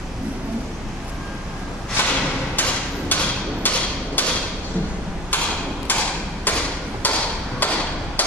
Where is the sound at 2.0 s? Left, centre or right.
Left.